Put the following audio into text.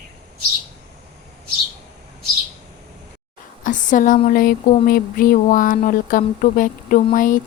আসসালামু আলাইকুম everyone, welcome to back to my